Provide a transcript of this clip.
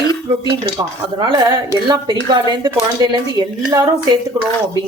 Protein இருக்காம். அதனால எல்லாம் பெரியவாலேருந்து குழந்தையிலேருந்து எல்லாரும் சேர்த்துக்கணும்.